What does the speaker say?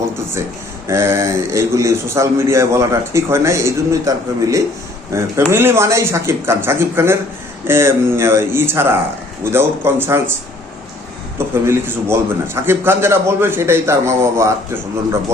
বলতেছে, এইগুলি সোশ্যাল মিডিয়ায় বলাটা ঠিক হয় নাই। এই জন্যই তার ফ্যামিলি, ফ্যামিলি মানেই শাকিব খান। শাকিব খানের ই ছাড়া, উইদাউট কনসাল্ট তো ফ্যামিলি কিছু বলবে না। শাকিব খান যেটা বলবে সেটাই তার মা বাবা, আত্মীয় স্বজনরা।